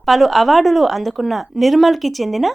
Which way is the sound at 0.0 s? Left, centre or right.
Centre.